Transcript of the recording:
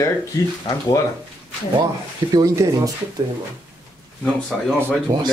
Aqui, agora. Ó, arrepiou inteirinho. Não escutei, mano. Não, saiu uma voz de mulher.